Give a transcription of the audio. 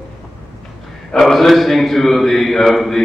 I was listening to the